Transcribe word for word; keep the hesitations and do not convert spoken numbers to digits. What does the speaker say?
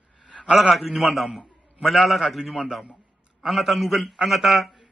Ala ka hakili ɲuman d'an ma. Mali, Ala ka hakili ɲuman d'an ma. An ka taa nouvelle, an ka taa.